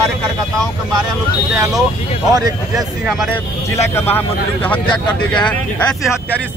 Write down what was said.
हमारे कार्यकर्ताओं के मारे लोग, पीटे हैं लोग, और एक विजय सिंह हमारे जिला के महामंत्री की हत्या कर दी गए हैं। ऐसे हत्यारी।